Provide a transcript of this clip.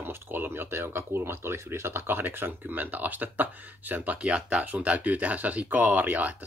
Semmoista kolmiota, jonka kulmat olisi yli 180 astetta sen takia, että sun täytyy tehdä sellaisia kaaria, että.